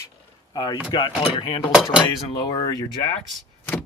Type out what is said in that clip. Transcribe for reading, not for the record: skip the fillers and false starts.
You've got all your handles to raise and lower your jacks.